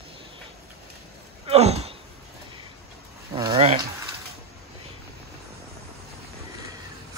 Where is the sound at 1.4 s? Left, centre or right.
Centre.